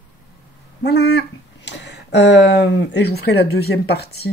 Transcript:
Voilà. Et je vous ferai la deuxième partie.